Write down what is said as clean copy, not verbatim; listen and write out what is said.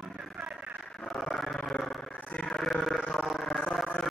На татами номер 7 победу одержал Красавцев.